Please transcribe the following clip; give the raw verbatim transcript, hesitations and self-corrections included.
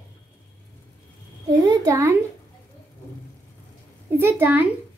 Is it done? Is it done?